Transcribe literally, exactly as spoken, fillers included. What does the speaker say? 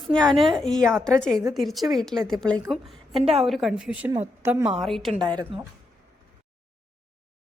ഞാൻ ഈ യാത്ര ചെയ്ത് തിരിച്ച് വീട്ടിലെത്തിയപ്പോഴേക്കും എന്റെ ആ ഒരു കൺഫ്യൂഷൻ മൊത്തം മാറിയിട്ടുണ്ടായിരുന്നു.